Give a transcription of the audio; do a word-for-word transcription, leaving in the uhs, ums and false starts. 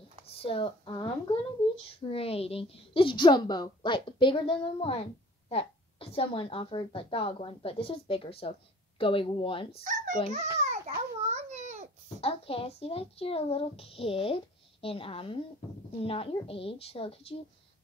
So I'm gonna be trading this jumbo, like bigger than the one that someone offered, like dog one, but this is bigger, so going once. Oh my going god, I want it. Okay, I see that you're a little kid, and I'm not your age, so could you